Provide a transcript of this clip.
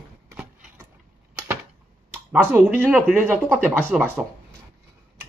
맛은 오리지널 글레이즈랑 똑같아. 맛있어, 맛있어.